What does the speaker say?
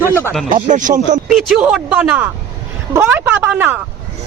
ধন্যবাদ। আপনার সন্তান পিছু হটবা না, ভয় পাবা না।